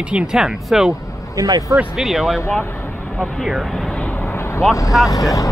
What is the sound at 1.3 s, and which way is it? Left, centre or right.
Speech, right.